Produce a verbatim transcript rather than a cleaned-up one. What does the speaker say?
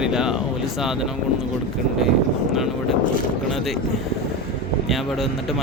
ഇല്ല, ഓല് സാധനം കൊണ്ടു കൊടുക്കുന്നുണ്ട് എന്നാണ് ഇവിടെ കൊടുക്കണത്. ഞാൻ ഇവിടെ വന്നിട്ട്.